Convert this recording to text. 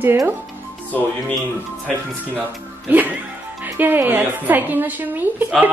Do? So you mean 最近好きなやつ？ Yeah. 最近の趣味？